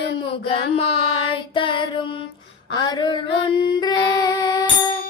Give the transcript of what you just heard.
முகமாய் தரும் அருள் ஒன்றே.